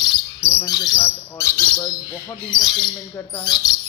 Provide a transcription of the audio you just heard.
Human के साथ। और ये बर्ड बहुत इंटरटेनमेंट करता है।